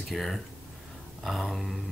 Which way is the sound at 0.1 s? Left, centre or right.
Centre.